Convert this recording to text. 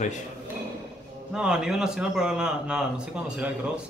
No, a nivel nacional por ahora nada, no sé cuándo será el cross.